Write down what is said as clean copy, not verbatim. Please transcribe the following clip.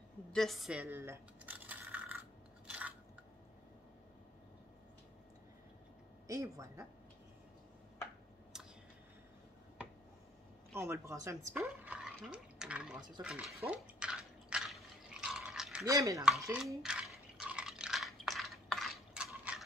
De sel. Et voilà. On va le brasser un petit peu. On va brasser ça comme il faut. Bien mélanger.